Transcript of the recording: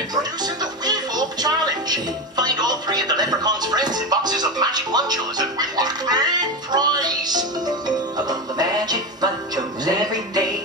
Introducing the Wee Folk Challenge. Find all three of the leprechaun's friends in boxes of magic munchos and win a big prize. A bowl of magic munchos every day.